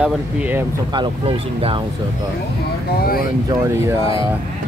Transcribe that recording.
11 p.m. So kind of closing down. So we want to enjoy the.